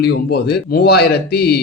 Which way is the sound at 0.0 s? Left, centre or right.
Left.